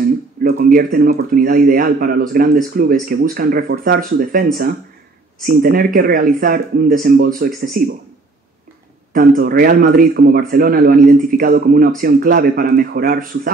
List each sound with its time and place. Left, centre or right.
0.0 s speech: right
9.1 s speech: right